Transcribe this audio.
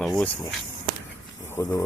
На восьму. Виходило.